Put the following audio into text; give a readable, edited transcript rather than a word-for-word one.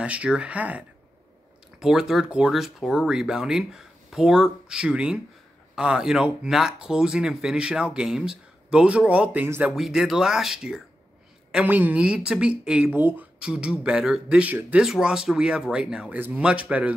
Last year had. Poor third quarters, poor rebounding, poor shooting, not closing and finishing out games. Those are all things that we did last year. And we need to be able to do better this year. This roster we have right now is much better.